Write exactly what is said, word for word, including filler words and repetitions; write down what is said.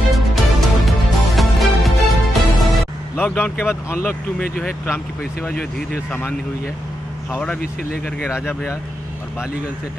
Lockdown के बाद unlock two में जो है ट्राम की परिसेवा जो है धीरे धीरे सामान्य हुई है। हावड़ा ब्रिज से लेकर के राजा बाजार और बालीगंज से।